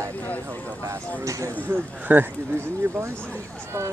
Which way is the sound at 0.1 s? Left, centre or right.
Left.